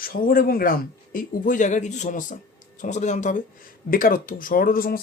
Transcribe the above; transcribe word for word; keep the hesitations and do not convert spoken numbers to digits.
শহর এবং গ্রাম এই উভয় জায়গার কিছু সমস্যা, সমস্যাটা জানতে হবে। বেকারত্ব, শহরেরও সমস্যা।